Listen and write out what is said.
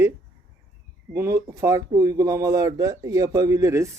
Bunu farklı uygulamalarda yapabiliriz.